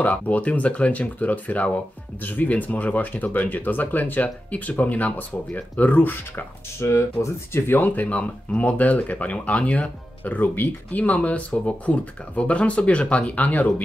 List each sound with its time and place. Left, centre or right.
0.0 s speech: left
7.2 s speech: left
7.5 s speech: left